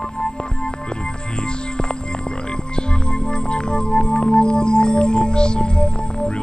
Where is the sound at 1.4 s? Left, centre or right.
Left.